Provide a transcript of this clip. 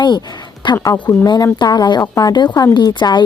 ทำเอาคุณแม่น้ำตาไหลออกมาด้วยความดีใจ